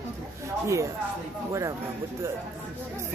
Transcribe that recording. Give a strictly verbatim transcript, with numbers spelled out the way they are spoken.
Yeah, whatever. With the.